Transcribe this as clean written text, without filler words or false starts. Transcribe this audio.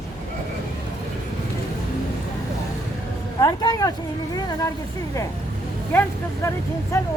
Erken yaş evliliği önergesiyle genç kızları cinsel